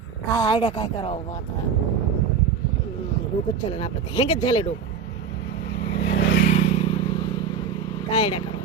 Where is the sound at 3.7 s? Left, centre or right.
Left.